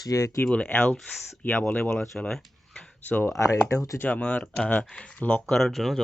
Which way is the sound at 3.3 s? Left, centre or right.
Left.